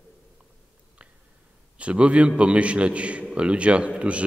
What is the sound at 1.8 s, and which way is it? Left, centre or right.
A man's voice, centre.